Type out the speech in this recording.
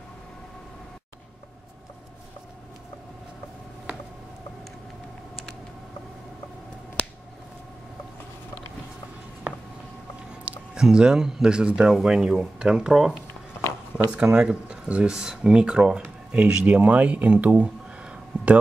And then this is Dell Venue 10 Pro. Let's connect this micro HDMI into Dell.